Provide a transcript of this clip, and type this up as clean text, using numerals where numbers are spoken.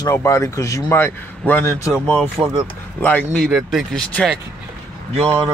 Nobody, because you might run into a motherfucker like me that think it's tacky. You know what